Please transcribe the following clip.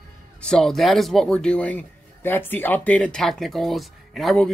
So that is what we're doing. That's the updated technicals, and I will be